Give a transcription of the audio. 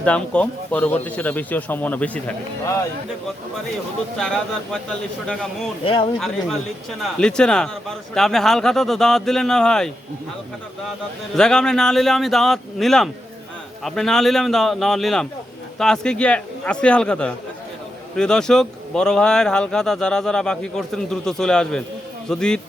দাম কম, পরবর্তী সেটা বেশি হওয়ার সম্ভাবনা বেশি থাকে। ভাই, গতবারে হলুদ 4000 4500 টাকা মন, আর এবার লিচ্ছে না। লিচ্ছে না। তা আপনি হাল খাতা তো দাওয়াত দিলেন না ভাই। হালখাতার দাওয়াত আপনার। যাক, আপনি না নিলে আমি দাওয়াত নিলাম, আপনি না নিলে আমি দাওয়াত নিলাম। তো আজকে কি আজকে হালখাতা? প্রিয় দর্শক, বড় ভাইয়ের হালখাতা যারা যারা বাকি করছেন দ্রুত চলে আসবেন। যদি।